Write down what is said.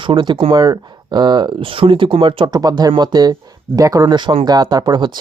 সুনীতি কুমার চট্টোপাধ্যায়ের মতে ব্যাকরণের সংজ্ঞা, তারপরে হচ্ছে।